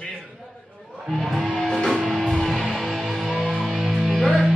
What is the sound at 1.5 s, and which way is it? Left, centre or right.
Music, centre.